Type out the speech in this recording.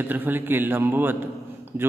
क्षेत्रफल के लंबवत जो।